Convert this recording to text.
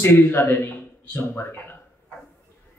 सिरीजला त्यांनी 100 केला.